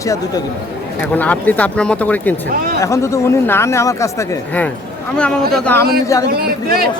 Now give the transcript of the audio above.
আর দুটো কিলো। এখন আপনি তো আপনার মতো করে কিনছেন। এখন যদি উনি না নেয় আমার কাছ থেকে, আমি আমার মতো আমি নিজে আগে বিক্রি করবো।